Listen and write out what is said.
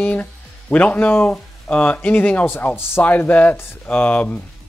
We don't know anything else outside of that.